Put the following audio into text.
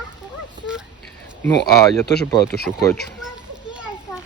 Хочу. Ну, а я теж багато що хочу.